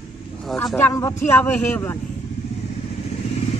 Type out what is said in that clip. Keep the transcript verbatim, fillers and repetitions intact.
अब जानबथी आवे हे मने।